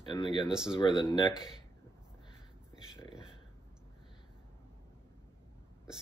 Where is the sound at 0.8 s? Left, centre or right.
Centre.